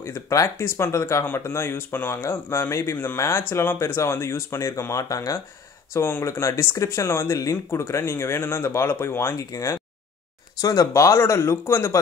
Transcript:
இது ப்ராக்டிஸ் பண்ணுறதுக்காக மட்டும்தான் யூஸ் பண்ணுவாங்க. மேபி இந்த மேட்ச்லலாம் பெருசாக வந்து யூஸ் பண்ணியிருக்க மாட்டாங்க. ஸோ உங்களுக்கு நான் டிஸ்கிரிப்ஷனில் வந்து லிங்க் கொடுக்குறேன், நீங்கள் வேணும்னா இந்த பாலை போய் வாங்கிக்கோங்க. ஸோ இந்த பாலோட லுக் வந்து